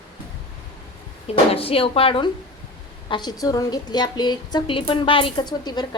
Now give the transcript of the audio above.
ही बघा, शेव पाडून अशी चुरून घेतली. आपली चकली पण बारीकच होती बरं का.